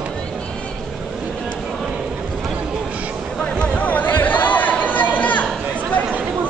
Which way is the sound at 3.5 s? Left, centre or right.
Left.